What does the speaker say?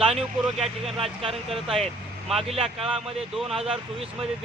जाणीवपूर्वक या ठिकाणी राजकारण करत आहेत. मागील काळामध्ये 2024मध्ये.